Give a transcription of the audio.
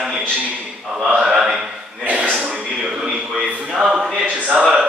Činiti Allaha radi, ne bismo li bili od onih koji dunjaluk neće zavarati.